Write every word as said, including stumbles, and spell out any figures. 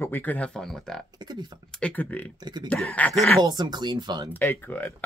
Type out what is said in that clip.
But we could have fun with that. It could be fun. It could be. It could be good. Good, wholesome, clean fun. It could.